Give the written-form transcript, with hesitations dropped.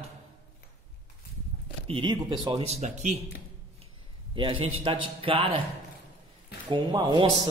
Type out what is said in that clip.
Perigo, pessoal, nisso daqui é a gente dar de cara com uma onça.